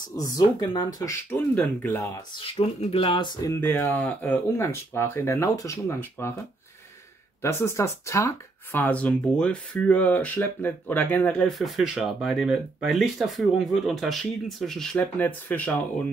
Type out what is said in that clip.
Sogenannte Stundenglas. Stundenglas in der Umgangssprache, in der nautischen Umgangssprache. Das ist das Tagfahrsymbol für Schleppnetz oder generell für Fischer. Bei Lichterführung wird unterschieden zwischen Schleppnetzfischer und